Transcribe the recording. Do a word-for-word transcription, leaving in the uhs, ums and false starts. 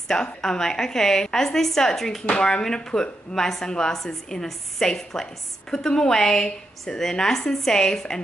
Stuff. I'm like, okay, as they start drinking more, I'm gonna put my sunglasses in a safe place. Put them away so they're nice and safe and